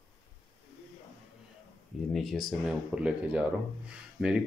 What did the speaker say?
ये नीचे से मैं ऊपर लेके जा रहा हूँ। मेरी।